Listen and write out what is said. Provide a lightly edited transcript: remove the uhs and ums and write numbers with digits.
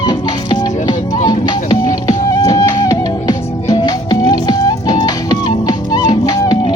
Complete.